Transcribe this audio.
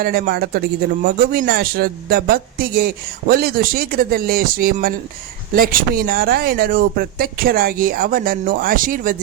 ಮಾಡತೊಡಗಿದನು. ಮಗುವಿನ ಶ್ರದ್ಧಾ ಭಕ್ತಿಗೆ ಒಲಿದು ಶೀಘ್ರದಲ್ಲೇ ಶ್ರೀ ಲಕ್ಷ್ಮೀನಾರಾಯಣರು ಪ್ರತ್ಯಕ್ಷರಾಗಿ ಅವನನ್ನು ಆಶೀರ್ವದಿಸಿದರು.